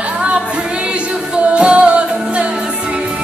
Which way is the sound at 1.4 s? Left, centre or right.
Right.